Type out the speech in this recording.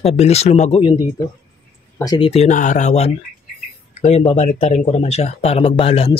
Mabilis lumago yun dito. Kasi dito yun naaarawan. Ngayon babaliktarin ko naman siya para mag-balance.